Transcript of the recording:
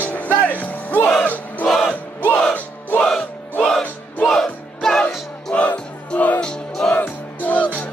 Dale.